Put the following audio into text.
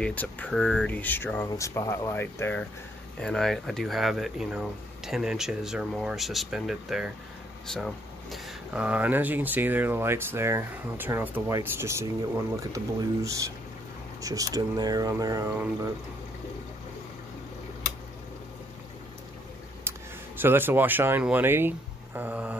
It's a pretty strong spotlight there, and I do have it, you know, 10 inches or more suspended there. So, and as you can see there, the lights there. I'll turn off the whites just so you can get one look at the blues just in there on their own. But so that's the Washine 180.